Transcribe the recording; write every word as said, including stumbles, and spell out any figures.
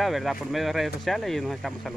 ¿Verdad? Por medio de redes sociales y nos estamos saludando.